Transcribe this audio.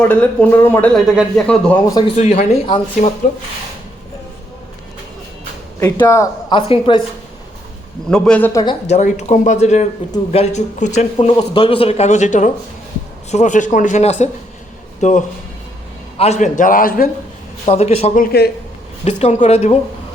মডেলের 15 মডেল। এটা গাড়িটি এখনও ধোয়া মোছা কিছুই হয়নি, আনছি মাত্র। এইটা আস্কিং প্রাইস 90,000 টাকা। যারা একটু কম বাজেটের একটু গাড়ি খুঁজছেন, 15 বছর 10 বছরের কাগজ, এটারও সুপার ফ্রেশ কন্ডিশনে আছে। তো আসবেন, যারা আসবেন তাদেরকে সকলকে ডিসকাউন্ট করে দিব।